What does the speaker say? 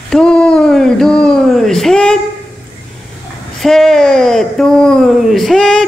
둘, 둘, 셋, 셋, 둘, 셋.